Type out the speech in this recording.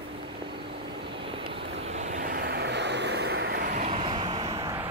(no speech)